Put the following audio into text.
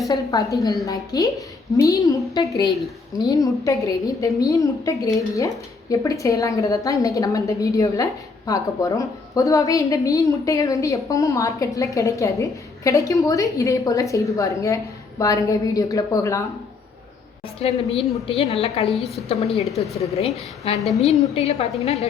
Special பார்த்தீங்கன்னாக்கி மீன் முட்டை gravy. மீன் முட்டை gravy. இந்த மீன் முட்டை கிரேவியை எப்படி செய்யலாங்கிறத தான் இன்றைக்கி நம்ம இந்த வீடியோவில் பார்க்க போகிறோம். பொதுவாகவே இந்த மீன் முட்டைகள் வந்து எப்பவும் மார்க்கெட்டில் கிடைக்காது. கிடைக்கும்போது இதே போல் செய்து பாருங்கள். வீடியோக்குள்ளே போகலாம். ஃபஸ்ட்டில் இந்த மீன் முட்டையை நல்லா கழுவி சுத்தம் பண்ணி எடுத்து வச்சுருக்கிறேன். அந்த மீன் முட்டையில் பார்த்தீங்கன்னா